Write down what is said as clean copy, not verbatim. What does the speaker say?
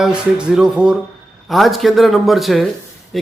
604 આ જ કેન્દ્ર નંબર છે. એ.